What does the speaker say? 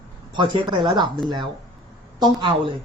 พอเช็คไประดับหนึ่งแล้ว ต้องเอาเลย